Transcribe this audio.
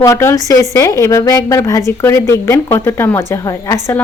পটল শেষে এভাবে একবার ভাজি করে দেখবেন কতটা মজা হয়। আসসালামু।